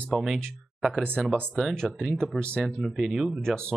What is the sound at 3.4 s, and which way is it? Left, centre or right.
Speech, centre.